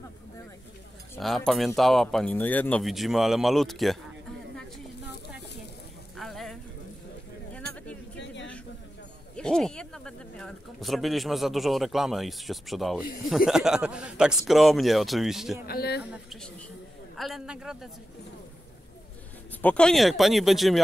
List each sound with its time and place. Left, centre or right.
1.1 s speech: centre
6.1 s a sound: centre
9.4 s speech: centre
15.6 s speech: left
16.0 s speech: centre
19.6 s speech: centre